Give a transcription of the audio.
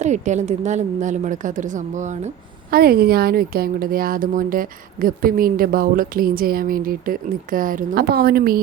കിട്ടിയാലും തിന്നാലും തിന്നാലും മടുക്കാത്തൊരു സംഭവമാണ്. അത് കഴിഞ്ഞ് ഞാനും ഇക്കായും കൂടെ ആദമോന്റെ ഗപ്പി മീനിന്റെ ബൗള് ക്ലീൻ ചെയ്യാൻ വേണ്ടിയിട്ട് നിൽക്കുകയായിരുന്നു. അപ്പോൾ അവന് മീൻ